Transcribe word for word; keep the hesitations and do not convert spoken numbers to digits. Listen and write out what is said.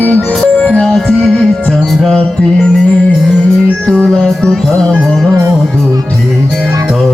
আজি চন্দ্রাতিনি তোলা কোথা মন দুঠি।